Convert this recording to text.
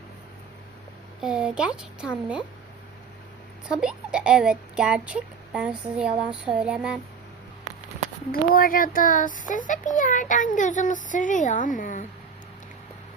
Gerçekten mi? Tabii ki de evet, gerçek. Ben size yalan söylemem. Bu arada size bir yerden gözüm ısırıyor ama.